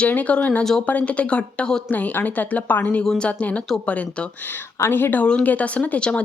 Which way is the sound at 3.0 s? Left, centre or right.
Centre.